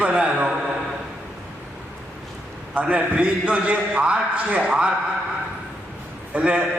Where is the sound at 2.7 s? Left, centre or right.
Centre.